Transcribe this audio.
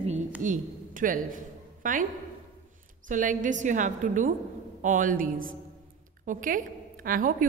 12. Fine. So like this you have to do all these. Okay, I hope you